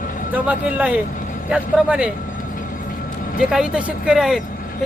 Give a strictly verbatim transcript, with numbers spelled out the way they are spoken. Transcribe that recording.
जमा केलेला आहे. त्याचप्रमाणे जे काही इथं शेतकरी आहेत. हे.